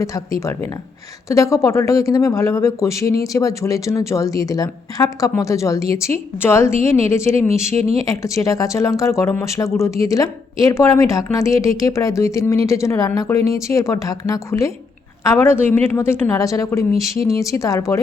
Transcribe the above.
থাকতেই পারবে না। তো দেখো পটলটাকে কিন্তু আমি ভালোভাবে কষিয়ে নিয়েছি। বা ঝোলের জন্য জল দিয়ে দিলাম, হাফ কাপ মতো জল দিয়েছি। জল দিয়ে নেড়ে চেড়ে মিশিয়ে নিয়ে একটা চেরা কাঁচা লঙ্কার গরম মশলা গুঁড়ো দিয়ে দিলাম। এরপর আমি ঢাকনা দিয়ে ঢেকে প্রায় 2-3 মিনিটের জন্য রান্না করে নিয়েছি। এরপর ঢাকনা খুলে আবারও 2 মিনিট মতো একটু নাড়াচাড়া করে মিশিয়ে নিয়েছি। তারপরে।